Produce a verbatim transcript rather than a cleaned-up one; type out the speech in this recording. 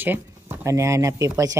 છે અને આના પેપર છે.